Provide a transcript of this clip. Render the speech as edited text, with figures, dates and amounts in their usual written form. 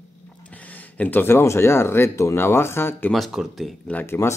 Entonces vamos allá, reto navaja que más corte. La que más